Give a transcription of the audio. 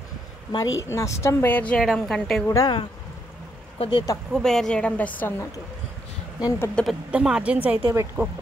మరి నష్టం బేర్ చేయడం కంటే కూడా కొద్దిగా తక్కువ బేర్ చేయడం బెస్ట్ అన్నట్లు. నేను పెద్ద పెద్ద మార్జిన్స్ అయితే.